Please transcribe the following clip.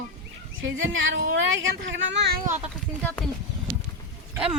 সেই জন্য আর ওরা এখানে থাকে না, না আমি অতটা চিন্তা করছি না।